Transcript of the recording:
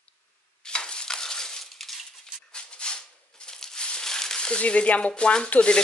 Così vediamo quanto deve